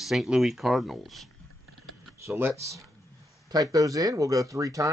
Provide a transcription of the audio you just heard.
St. Louis Cardinals. So let's type those in. We'll go 3 times.